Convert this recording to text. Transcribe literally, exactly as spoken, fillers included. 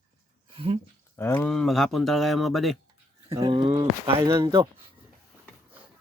Ang maghapon talaga yung mga buddy. Ang kainan nito.